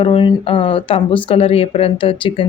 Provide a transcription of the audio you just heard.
करून तांबूस कलर येईपर्यंत चिकन.